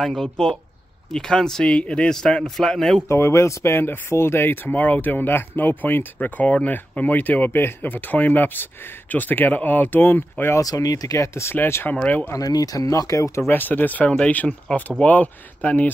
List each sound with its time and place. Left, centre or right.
0.0 s a man's voice: centre
3.1 s speech: left
10.6 s speech: left
11.5 s speech: left
11.9 s speech: centre
12.4 s speech: left
13.5 s speech: left